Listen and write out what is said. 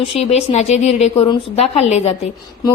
दिवशी बेसनाचे धिरडे करून सुद्धा खाल्ले जाते.